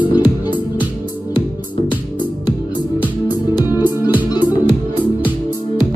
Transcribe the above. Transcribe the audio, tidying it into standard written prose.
(no speech)